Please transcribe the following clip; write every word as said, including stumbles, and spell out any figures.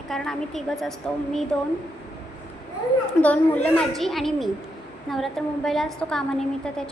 कारण आम्ही तिघंच असतो, मी दोन दोन मुलं माझी आणि मी. नवरा तर मुंबईला असतो कामानिमित्त. त्याच्या.